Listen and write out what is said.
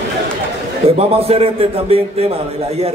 Pues vamos a hacer este también tema de la hierba.